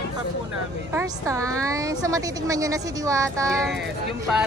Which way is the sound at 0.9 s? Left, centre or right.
Centre.